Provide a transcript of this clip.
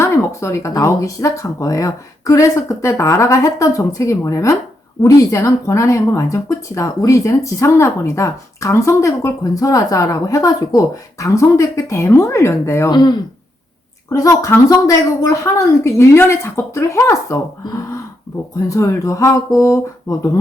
목소리가 나오기 시작한 거예요. 그래서 그때 나라가 했던 정책이 뭐냐면 우리 이제는 고난의 행군 완전 끝이다. 우리 이제는 지상낙원이다. 강성대국을 건설하자라고 해가지고 강성대국의 대문을 연대요. 그래서 강성대국을 하는 그 일련의 작업들을 해왔어. 뭐 건설도 하고 뭐.